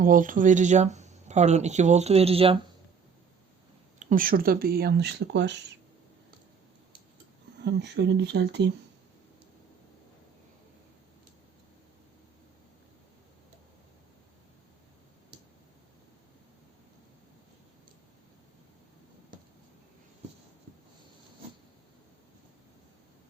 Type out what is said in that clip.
Voltu vereceğim. Pardon, 2 voltu vereceğim. Şurada bir yanlışlık var. Ben şöyle düzelteyim.